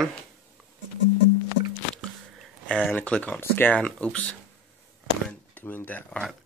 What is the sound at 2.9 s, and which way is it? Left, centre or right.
Speech, centre.